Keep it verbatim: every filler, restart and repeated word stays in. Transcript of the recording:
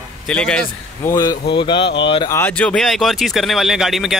चलिए गाइस वो होगा। और आज जो भैया एक और चीज़ करने वाले हैं गाड़ी में, क्या?